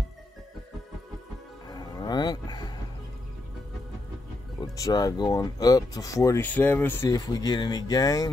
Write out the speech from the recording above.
All right. We'll try going up to 47, see if we get any gain.